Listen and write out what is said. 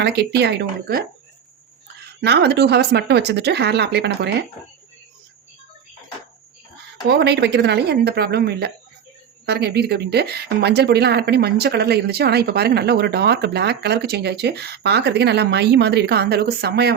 நல்லா கெட்டி ஆகிடும் உங்களுக்கு. நான் வந்து 2 ஹவர்ஸ் மட்டும் வச்சுட்டு ஹேரில் அப்ளை பண்ண போகிறேன். ஓவர் நைட் வைக்கிறதுனால எந்த ப்ராப்ளமும் இல்லை. பாருங்க எப்படி இருக்குது அப்படின்ட்டு. நம்ம மஞ்சள் பொடியெல்லாம் ஆட் பண்ணி மஞ்சள் கலரில் இருந்துச்சு. ஆனால் இப்போ பாருங்க, நல்லா ஒரு டார்க் பிளாக் கலருக்கு சேஞ்ச் ஆயிடுச்சு. பார்க்கறதுக்கே நல்லா மை மாதிரி இருக்குது. அந்த அளவுக்கு செம்மையாக.